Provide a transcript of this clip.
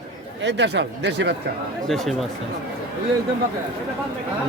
এই দেশাল, দেশি বাচ্চা। দেশি বাচ্চা।